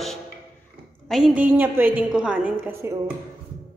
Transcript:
Ay, hindi niya pwedeng kuhanin kasi oh.